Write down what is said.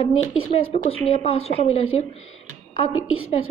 नहीं, इस मैच पे कुछ नहीं है, 500 का मिला सिर्फ। आगे इस मैच।